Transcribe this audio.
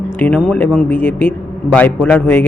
তৃণমূল এবং বিজেপির বাইপোলার হয়ে।